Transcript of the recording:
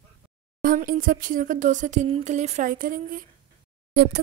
हम इन सब चीज़ों को 2 से 3 मिनट के लिए फ्राई करेंगे। जब तक।